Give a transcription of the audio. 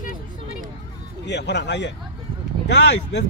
Yeah, hold on, not yet. Guys, let's